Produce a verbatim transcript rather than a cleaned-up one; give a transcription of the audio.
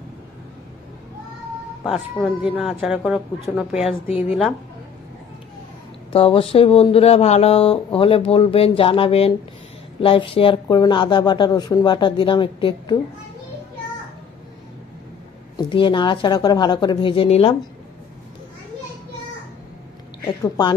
পাঁচফোড়ন দিয়ে নাড়াচাড়া করে কুচনো পেঁয়াজ দিয়ে দিলাম। তো অবশ্যই বন্ধুরা ভালো হলে বলবেন, জানাবেন, লাইক শেয়ার করবেন। আদা বাটা, রসুন বাটা দিলাম একটু একটু, দিয়ে নাড়াচাড়া করে ভালো করে ভেজে নিলাম। একটু পানি।